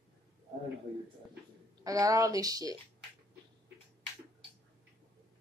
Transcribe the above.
I don't know who you're talking to. I got all this shit.